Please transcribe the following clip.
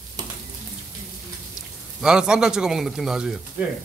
나는 쌈장 찍어 먹는 느낌 나지? 네.